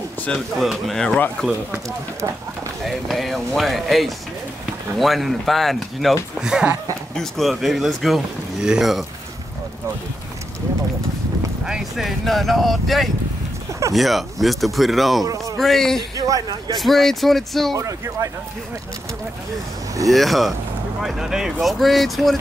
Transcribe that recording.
Shelly Club, man. Rock Club. Hey, man, one ace. One in the finest, you know. Deuce Club, baby. Let's go. Yeah. I ain't saying nothing all day. Yeah, Mr. Put It On. Spring. Get right now. Spring 22. Hold on, get right now. Get right now. Get right now. Yeah. Get right now. There you go. Spring 22.